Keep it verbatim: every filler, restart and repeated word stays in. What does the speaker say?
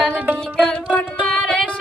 বিকাল ফোন মারে।